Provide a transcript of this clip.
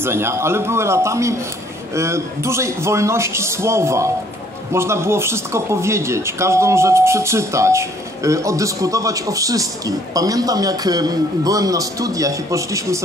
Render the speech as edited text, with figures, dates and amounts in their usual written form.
Ale były latami dużej wolności słowa. Można było wszystko powiedzieć, każdą rzecz przeczytać, odyskutować o wszystkim. Pamiętam, jak byłem na studiach i poszliśmy sobie